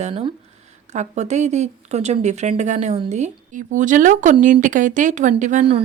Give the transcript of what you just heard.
విధానం. కాకపోతే ఇది కొంచెం డిఫరెంట్గానే ఉంది. ఈ పూజలో కొన్నింటికైతే 21.